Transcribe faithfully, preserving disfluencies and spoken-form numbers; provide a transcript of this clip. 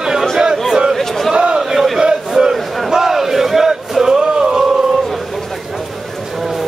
Mario Götze, Mario Götze, Mario Götze, oh.